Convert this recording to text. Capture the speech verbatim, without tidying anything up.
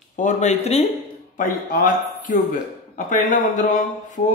Four by three pi r cube. அப்போ என்ன வந்துடும்? ஃபோர்.